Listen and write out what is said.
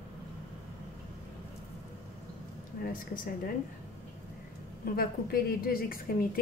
Voilà ce que ça donne. On va couper les deux extrémités.